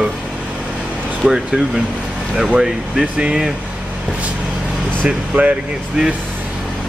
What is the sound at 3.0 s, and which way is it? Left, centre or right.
Speech, centre.